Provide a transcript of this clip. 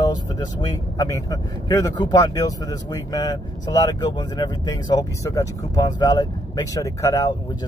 For this week. I mean, here are the coupon deals for this week, man. It's a lot of good ones and everything. So I hope you still got your coupons valid. Make sure they cut out. And we just